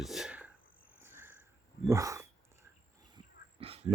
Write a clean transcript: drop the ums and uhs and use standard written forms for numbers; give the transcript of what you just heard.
Ну,